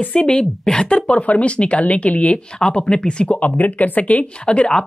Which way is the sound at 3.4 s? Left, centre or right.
Left.